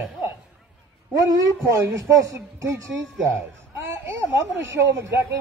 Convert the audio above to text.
What? What are you playing? You're supposed to teach these guys. I am. I'm going to show them exactly.